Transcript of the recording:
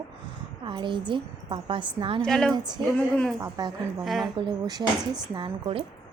আর এই যে পাপা স্নান হয়ে গেছে, পাপা এখন বম্মার কোলে বসে আছে স্নান করে।